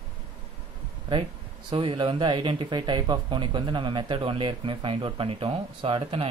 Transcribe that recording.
Right? So இதில் வந்து identify type of conic வந்து நம்ம மெத்தட் ஒன்லேயே ஏற்கனவே ஃபைண்ட் அவுட் பண்ணிட்டோம். ஸோ அடுத்து நான்